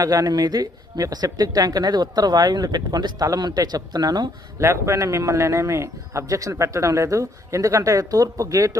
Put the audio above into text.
కానీ మీ యొక్క septic tank అనేది ఉత్తర వాయువులో పెట్టుకోండి. స్థలం ఉంటే చెప్తున్నాను, లేకపోయినా మిమ్మల్ని నేనేమి అబ్జెక్షన్ పెట్టడం లేదు. ఎందుకంటే తూర్పు గేటు.